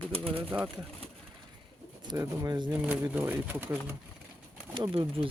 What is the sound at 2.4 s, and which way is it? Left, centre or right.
Speech, right.